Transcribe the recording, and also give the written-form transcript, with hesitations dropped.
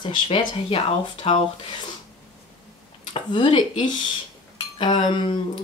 Der Schwerter hier auftaucht, würde ich